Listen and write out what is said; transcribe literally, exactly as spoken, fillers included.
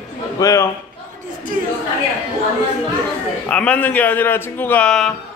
왜요? 안 맞는 게 아니라 친구가.